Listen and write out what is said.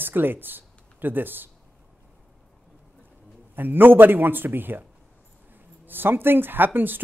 Escalates to this. And nobody wants to be here. Something happens.